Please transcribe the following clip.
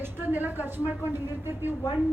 ಎಷ್ಟೊಂದೆಲ್ಲ ಖರ್ಚು ಮಾಡ್ಕೊಂಡು ಇಲ್ಲಿರ್ತಿರ್ತೀವಿ. ಒನ್.